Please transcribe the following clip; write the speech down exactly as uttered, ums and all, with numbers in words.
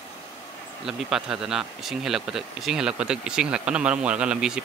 ꯂꯝꯕꯤ ꯄꯥꯊꯗꯅ ꯏꯁꯤꯡ ꯍꯦꯜꯂꯛꯄꯗ ꯏꯁꯤꯡ ꯍꯦꯜꯂꯛꯄꯗ ꯏꯁꯤꯡ ꯍꯦꯜꯂꯛꯄꯅ ꯃꯔꯝ ꯑꯣꯏꯔꯒ ꯂꯝꯕꯤꯁꯤ꯫